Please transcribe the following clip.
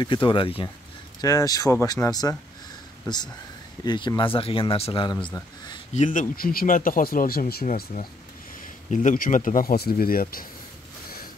Ketaveradi ekan. Ja shifobaxsh narsa, biz ekib maza qilgan narsalarimizdan. Yilda 3-marta hosil olishimiz shu narsadan. Yilda 3 martadan hosil beryapti.